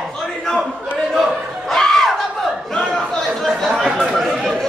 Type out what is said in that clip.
Sorry, no. Sorry, no. Tak apa. No, sorry.